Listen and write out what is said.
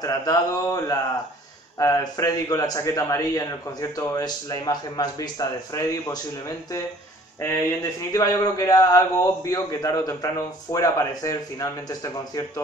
Tratado, Freddie con la chaqueta amarilla en el concierto es la imagen más vista de Freddie posiblemente. Y en definitiva yo creo que era algo obvio que tarde o temprano fuera a aparecer finalmente este concierto.